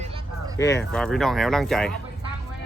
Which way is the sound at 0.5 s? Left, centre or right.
Centre.